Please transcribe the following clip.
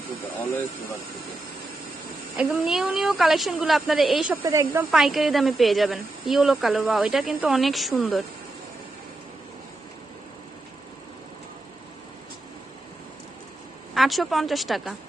Always product থেকে। একদম new new কালেকশনগুলো আপনারা এই সপ্তাহে একদম পাইকারি দামে পেয়ে যাবেন। Yellow colour, wow, এটা কিন্তু অনেক সুন্দর। 850 টাকা।